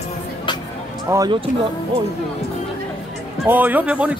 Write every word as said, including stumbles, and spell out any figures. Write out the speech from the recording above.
아, 요 친구가, 어이구. 어, 옆에 보니까.